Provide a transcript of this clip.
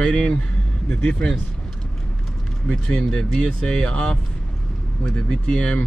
The difference between the VSA off with the VTM.